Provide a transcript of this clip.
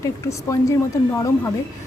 একটু স্পঞ্জের মতো নরম হবে।